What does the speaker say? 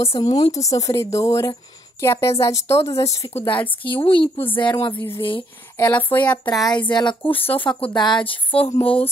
Moça muito sofredora, que apesar de todas as dificuldades que o impuseram a viver, ela foi atrás, ela cursou faculdade, formou.